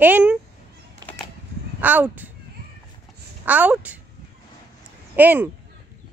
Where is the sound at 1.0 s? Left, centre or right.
Centre.